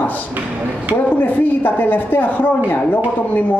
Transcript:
που έχουν φύγει τα τελευταία χρόνια λόγω των μνημονίων.